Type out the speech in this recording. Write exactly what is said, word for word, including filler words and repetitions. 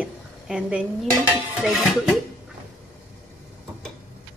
And then you, it's ready to eat.